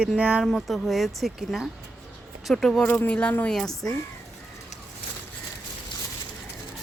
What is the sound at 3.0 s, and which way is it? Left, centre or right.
Speech, centre.